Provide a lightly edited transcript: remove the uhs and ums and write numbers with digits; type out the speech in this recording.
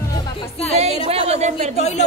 6 huevos desperdicios.